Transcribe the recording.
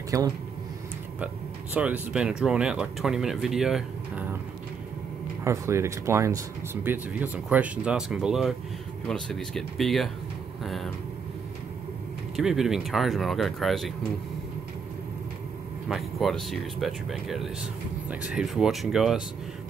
Kill them. But sorry, this has been a drawn out like 20-minute video. Hopefully it explains some bits. If you've got some questions, ask them below. If you want to see these get bigger, give me a bit of encouragement, I'll go crazy. We'll make quite a serious battery bank out of this. Thanks heaps for watching, guys.